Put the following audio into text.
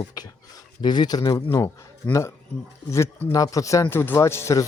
Би вітер не, ну, на процентів 20.